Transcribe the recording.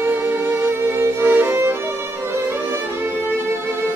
(no speech)